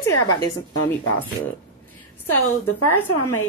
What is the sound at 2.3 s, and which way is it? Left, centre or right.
Speech, left.